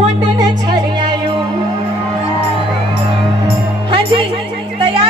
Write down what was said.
ने छड़ियायो। हाँ जी, तैयार।